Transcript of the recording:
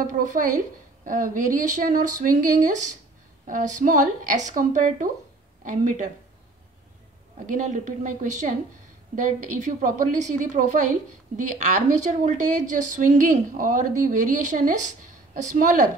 Profile, variation or swinging is small as compared to ammeter. Again, I'll repeat my question that if you properly see the profile, the armature voltage swinging or the variation is smaller.